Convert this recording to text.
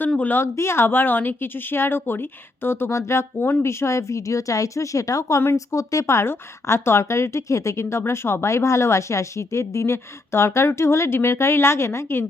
Blog দিয়ে আবার অনেক কিছু শেয়ারও করি। তো তোমরা কোন বিষয়ে ভিডিও চাইছো সেটাও কমেন্টস করতে পারো। আর তরকারি রুটি খেতে কিন্তু আমরা সবাই ভালোবাসি, আর শীতের দিনে তরকারি রুটি হলে ডিমের কারি লাগে না, কিন্তু।